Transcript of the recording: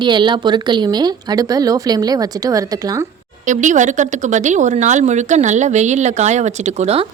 எல்லா பொருட்களையுமே அடுப்பை லோ ஃப்ளேம்லேயே வச்சுட்டு வறுத்துக்கலாம். எப்படி வறுக்கிறதுக்கு பதில் ஒரு நாள் முழுக்க நல்லா வெயிலில் காய வச்சுட்டு கூட.